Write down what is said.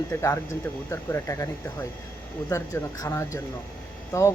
থেকে আরেকজন থেকে উদ্ধার করে টাকা নিতে হয় উধার জন্য, খানার জন্য। তাও।